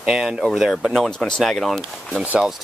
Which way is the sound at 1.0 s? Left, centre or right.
Centre.